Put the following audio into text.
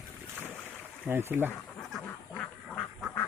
Ayan sila.